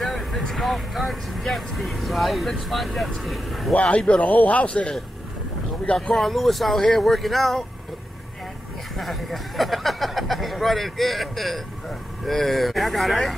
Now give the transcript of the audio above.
Fix golf carts and jet skis. So I fix my jet ski. Wow, he built a whole house there. So we got Carl Lewis out here working out. He brought it here. Yeah. I got it.